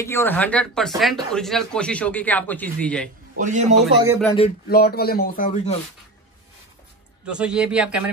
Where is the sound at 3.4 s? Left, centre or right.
Right.